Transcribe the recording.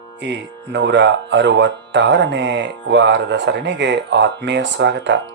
ಈ 166ನೇ ವಾರದ ಸರಣಿಗೆ ಆತ್ಮೀಯ ಸ್ವಾಗತ.